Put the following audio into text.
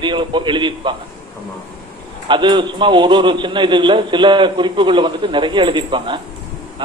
எழுதியிருப்பாங்க. அது சும்மா ஒரு ஒரு சின்ன இதுல சில குறிப்புகள்ல வந்துட்டு நிறைய எழுதியிருப்பாங்க.